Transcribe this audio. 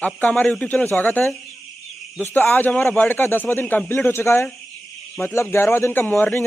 आपका हमारे YouTube channel में स्वागत है। दोस्तों आज हमारा वर्ल्ड का 10वां दिन कंप्लीट हो चुका है, मतलब 11वां दिन का मॉर्निंग।